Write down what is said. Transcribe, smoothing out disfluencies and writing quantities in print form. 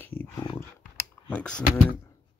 Keyboard, like so.